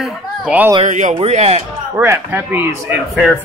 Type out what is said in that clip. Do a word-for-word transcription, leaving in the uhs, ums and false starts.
Baller. Yo, we're at we're at Pepe's in Fairfield.